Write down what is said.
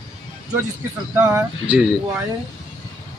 जो जिसकी श्रद्धा है जी। वो आए।